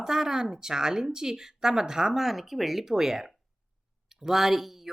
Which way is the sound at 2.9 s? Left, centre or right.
Centre.